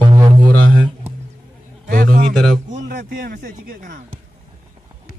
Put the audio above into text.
Forward हो रहा है दोनों ही तरफ।